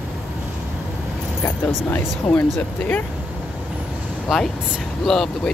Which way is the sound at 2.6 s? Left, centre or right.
Left.